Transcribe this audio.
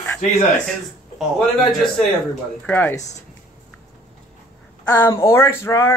Jesus. His fault. What did I just say, everybody? Christ. Oryx Rar.